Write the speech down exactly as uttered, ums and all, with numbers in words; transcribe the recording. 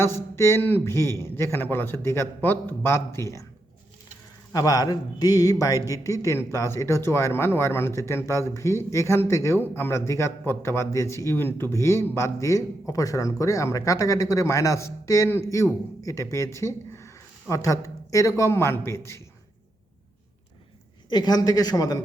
Ten V, যেখানে বলা হচ্ছে দ্বিঘাত পদ বাদ দিয়ে। আবার d by dt ten plus, এটা হচ্ছে ওয়াইয়ের মান, ওয়াইয়ের মান হচ্ছে ten plus V. এখান থেকেও আমরা দ্বিঘাত পদটা বাদ দিয়েছি, you into V বাদ দিয়ে অপসারণ করে আমরা কাটাকাটি করে minus ten you এটা পেয়েছি, অর্থাৎ এরকম মান পেয়েছি। এখান থেকে সমাধান।